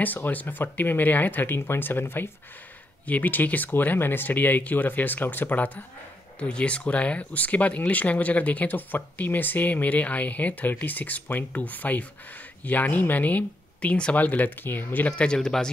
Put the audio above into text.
और इसमें 40 में मेरे आए 13.75। ये भी ठीक स्कोर है, मैंने स्टडी IQ और अफेयर्स क्लाउड से पढ़ा था तो ये स्कोर आया है। उसके बाद इंग्लिश लैंग्वेज अगर देखें तो 40 में से मेरे आए हैं 36.25, यानी मैंने 3 सवाल गलत किए हैं। मुझे लगता है जल्दबाजी।